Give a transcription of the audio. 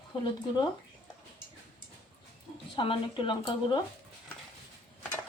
হলুদ গুঁড়ো, সামান্য একটু লঙ্কা গুঁড়ো।